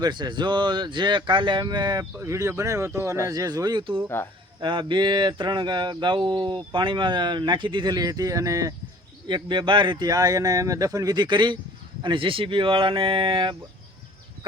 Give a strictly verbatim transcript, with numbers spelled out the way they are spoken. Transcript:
બરાબર છે. જો જે કાલે અમે વિડીયો બનાવ્યો હતો અને જે જોયું હતું, હા. આ બે ત્રણ ગા- ગાઉ પાણીમાં નાખી દીધેલી હતી અને એક બે બાર હતી. આ એને અમે દફન વિધિ કરી અને જેસીબી વાળાને.